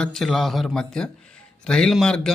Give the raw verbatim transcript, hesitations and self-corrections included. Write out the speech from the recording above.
లాహోర్ మధ్య రైలు మార్గం.